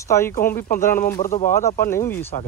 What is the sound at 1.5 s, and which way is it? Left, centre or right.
Speech, centre.